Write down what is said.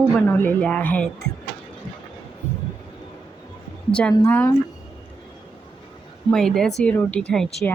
बनवलेले आहेत. ज्यांना मैद्याची रोटी खायची.